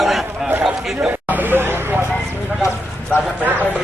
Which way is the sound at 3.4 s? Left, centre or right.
Right.